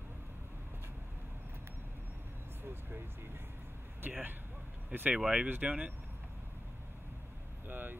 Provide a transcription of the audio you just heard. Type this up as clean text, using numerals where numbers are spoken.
This fool's crazy. Yeah. They say why he was doing it? He